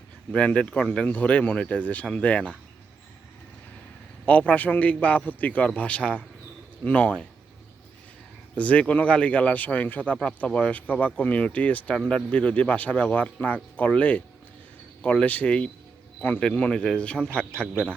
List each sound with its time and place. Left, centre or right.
0.3 s a man's voice: centre
4.3 s a man's voice: centre
8.5 s speech: centre